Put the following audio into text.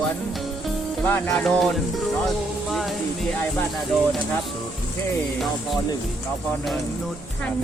วน บ้านนาโดนเนาะ CKI บ้านนาโดนนะครับ ที่ นพ1 นพ1